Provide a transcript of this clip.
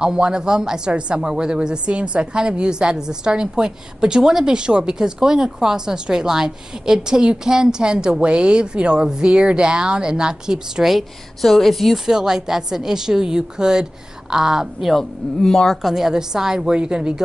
On one of them, I started somewhere where there was a seam, so I kind of used that as a starting point. But you want to be sure, because going across on a straight line, you can tend to wave, or veer down and not keep straight. So if you feel like that's an issue, you could mark on the other side where you're going to be